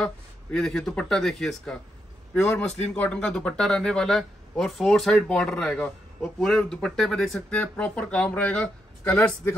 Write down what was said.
ये देखिए दुपट्टा देखिए इसका, pure muslin cotton का दुपट्टा रहने वाला है और four side border रहेगा और पूरे दुपट्टे पे देख सकते हैं प्रॉपर काम रहेगा। कलर्स दिखा।